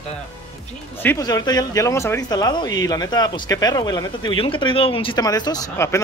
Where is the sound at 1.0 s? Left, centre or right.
Centre.